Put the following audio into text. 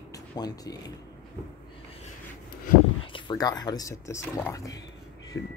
20. I forgot how to set this clock. Should